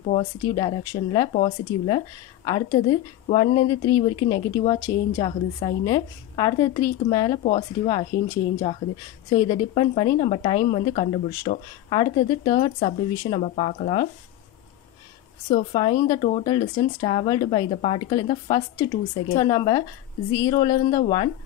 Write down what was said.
Positive டைரக்ஷனில் பாசிட்டிவில். அடுத்தது 1லேருந்து 3 வரைக்கும் நெகட்டிவாக சேஞ்ச் ஆகுது சைனு. அடுத்தது 3க்கு மேலே பாசிட்டிவாக அகைன் சேஞ்ச் ஆகுது. ஸோ இதை டிபெண்ட் பண்ணி நம்ம டைம் வந்து கண்டுபிடிச்சிட்டோம். அடுத்தது தேர்ட் சப்டிவிஷன் நம்ம பார்க்கலாம். So find the total distance travelled by the particle in the first 2 second. So நம்ம 0லேருந்து 1.